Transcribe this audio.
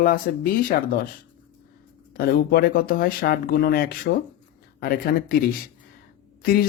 আছে 20 আর 10, তাহলে উপরে কত হয় 60 গুণন 100, আর এখানে 30, 30।